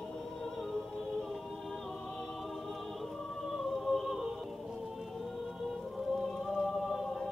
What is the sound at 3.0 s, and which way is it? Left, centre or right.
Choir, centre.